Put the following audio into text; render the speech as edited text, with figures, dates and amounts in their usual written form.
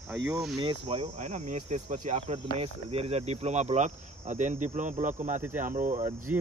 यो mess भयो, होइन, mess. त्यसपछि after the mess there is a diploma block. Then diploma ब्लकको माथि चाहिँ हाम्रो जिम।